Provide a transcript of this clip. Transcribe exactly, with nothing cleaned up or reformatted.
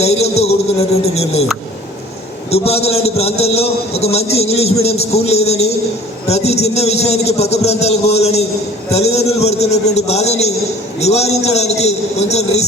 ధైర్యంతో కూడుకున్నటువంటి నిర్ణయం. దుబ్బాక లాంటి ప్రాంతంలో ఒక మంచి English medium school లేదని, ప్రతి చిన్న విషయానికి పక్క ప్రాంతాలకు పోవాలని తల్లిదండ్రులు పడుతున్నటువంటి బాధని నివారించడానికి కొంచెం రిస్క్.